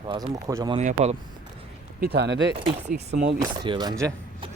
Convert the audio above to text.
Lazım. Bu kocamanı yapalım. Bir tane de XX small istiyor bence.